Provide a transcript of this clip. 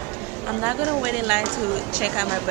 I'm not gonna wait in line to check out my